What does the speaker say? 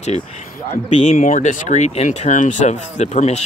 To be more discreet in terms of the permission.